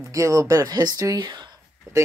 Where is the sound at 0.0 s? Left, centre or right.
Right.